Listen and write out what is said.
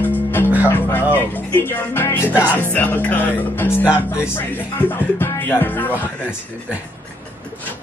Hold on. Stop. Hey, stop this shit. You gotta rewind that shit back.